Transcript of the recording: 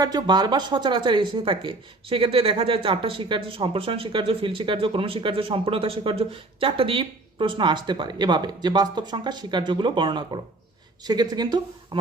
বারবার সচরাচর এসে থাকে, সেক্ষেত্রে দেখা যায় চারটা স্বীকার্য, সম্প্রসারণ স্বীকার্য, ফিল্ড স্বীকার্য, ক্রম স্বীকার্য, সম্পূর্ণতা স্বীকার্য, চারটা দিয়ে প্রশ্ন আসতে পারে এভাবে যে বাস্তব সংখ্যা স্বীকার্যগুলো বর্ণনা করো। সেক্ষেত্রে কিন্তু আমরা।